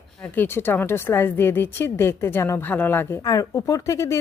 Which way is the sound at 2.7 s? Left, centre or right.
Left.